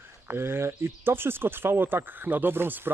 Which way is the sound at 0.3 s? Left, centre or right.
Right.